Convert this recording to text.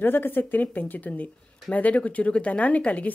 నిరోధక శక్తిని పెంచుతుంది. మెదడుకు చురుకుదనాన్ని కలిగిస్తుంది.